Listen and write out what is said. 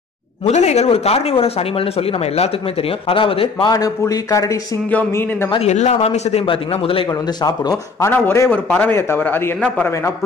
முதலைகள் ஒரு கார்னிவோரஸ் அனிமல்னு சொல்லி நம்ம எல்லாத்துக்குமே தெரியும். அதாவது மானு, புலி, கரடி, சிங்கம், மீன் இந்த மாதிரி எல்லா மாமிசத்தையும் பாத்தீங்கன்னா முதலைகள் வந்து சாப்பிடும். ஆனா ஒரே ஒரு பறவையை தவிர, அது என்ன பறவைனா?